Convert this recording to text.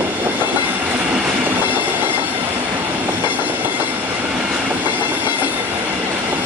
(no speech)